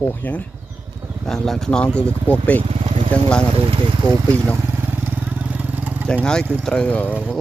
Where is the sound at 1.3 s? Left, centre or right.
Centre.